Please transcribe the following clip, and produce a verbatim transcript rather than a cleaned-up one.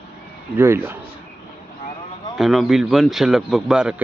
જોઈ લો, એનો બિલ બનશે લગભગ બાર.